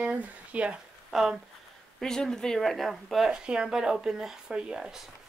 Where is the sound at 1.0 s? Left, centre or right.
Centre.